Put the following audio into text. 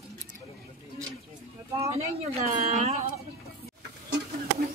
Ano inyo ga?